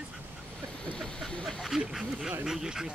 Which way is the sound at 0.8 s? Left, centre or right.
Left.